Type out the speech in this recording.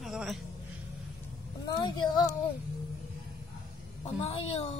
Các bạn. Nói vô. Nói vô.